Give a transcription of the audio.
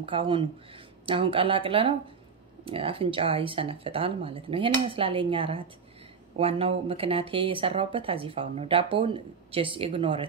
ካሁኑ አሁን ቀላቅለ ነው አፍንጫ ይሰነፍጣል ማለት ነው። ይሄን ይመስላል የኛ እራት። ዋናው ምክንያቴ የሰራሁበት አዚፋውን ነው። ዳቦውን just ignore።